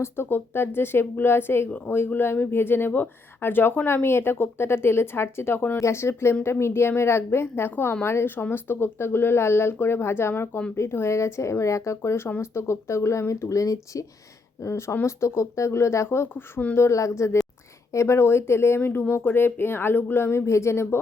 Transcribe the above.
সমস্ত কোপ্তার যে শেপগুলো আছে ওইগুলো আমি ভেজে নেব। আর যখন আমি এটা কোপ্তাটা তেলে ছাড়ছি তখন গ্যাসের ফ্লেমটা মিডিয়ামে রাখবে। দেখো আমার সমস্ত কোপ্তাগুলো লাল লাল করে ভাজা আমার কমপ্লিট হয়ে গেছে। এবার এক এক করে সমস্ত কোপ্তাগুলো আমি তুলে নিচ্ছি। সমস্ত কোপ্তাগুলো দেখো খুব সুন্দর লাগছে। এবার ওই তেলে আমি ডুমো করে আলুগুলো আমি ভেজে নেব।